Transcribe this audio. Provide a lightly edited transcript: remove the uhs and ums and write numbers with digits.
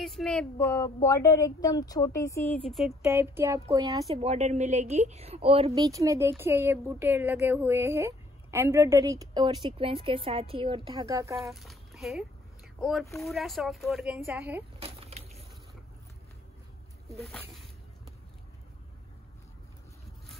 इसमें बॉर्डर एकदम छोटी सी जिगजैग टाइप की आपको यहाँ से बॉर्डर मिलेगी और बीच में देखिए ये बूटे लगे हुए हैं एम्ब्रॉयडरी और सीक्वेंस के साथ ही, और धागा का है और पूरा सॉफ्ट ऑर्गेन्जा है। देखिए।